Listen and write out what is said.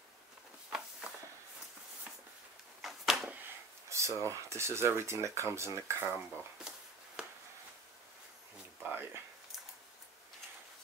So this is everything that comes in the combo when you buy it.